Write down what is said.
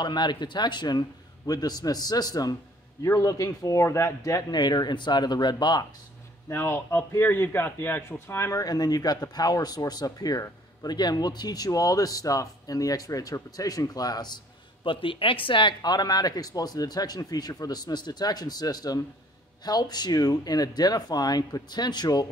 Automatic detection with the Smiths system, you're looking for that detonator inside of the red box. Now up here you've got the actual timer, and then you've got the power source up here. But again, we'll teach you all this stuff in the X-ray interpretation class. But the XACT automatic explosive detection feature for the Smiths detection system helps you in identifying potential